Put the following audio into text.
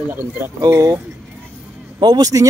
Malaking truck. Oo. Maubos din.